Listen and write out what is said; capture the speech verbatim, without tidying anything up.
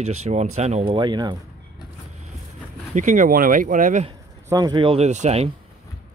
Just one ten all the way, you know. You can go one oh eight, whatever. As long as we all do the same.